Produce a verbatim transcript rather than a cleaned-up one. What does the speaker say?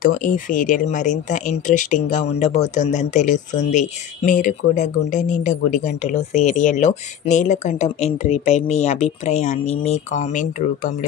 ఈ సీరియల్ మరింత ఇంట్రెస్టింగ్గా ఉండబోతోందని తెలుస్తుంది. మీరు కూడా గుండె నిండా గుడి గంటలు సీరియల్లో నీలకంఠం ఎంట్రీపై మీ అభిప్రాయాన్ని మీ కామెంట్ రూపంలో.